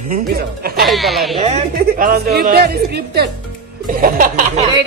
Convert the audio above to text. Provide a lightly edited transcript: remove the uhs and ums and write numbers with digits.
Scripted.